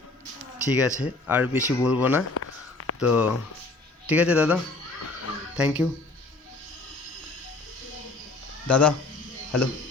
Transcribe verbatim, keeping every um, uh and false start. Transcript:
ঠিক আছে, আর বেশি বলবো না। তো ঠিক আছে দাদা, thank you. দাদা, হ্যালো।